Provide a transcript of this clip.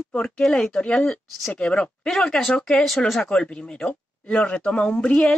Porque la editorial se quebró. Pero el caso es que solo sacó el primero. Lo retoma Umbriel.